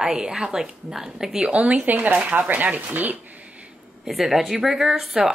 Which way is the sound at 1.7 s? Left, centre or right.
Right.